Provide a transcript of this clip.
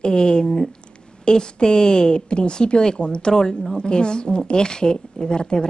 Este principio de control, ¿no?, que es un eje vertebral.